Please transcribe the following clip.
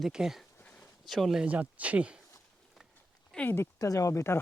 দিকে চলে যাচ্ছি। এই দিকটা যাওয়া বেটার।